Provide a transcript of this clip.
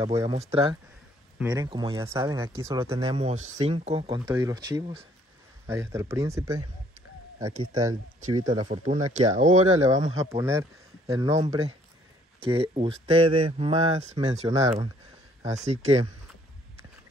Voy a mostrar. Miren, como ya saben, aquí solo tenemos 5 con todos los chivos. Ahí está el príncipe. Aquí está el chivito de la fortuna, que ahora le vamos a poner el nombre que ustedes más mencionaron. Así que